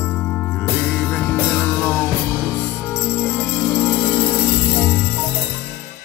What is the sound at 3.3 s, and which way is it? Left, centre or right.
Music, left.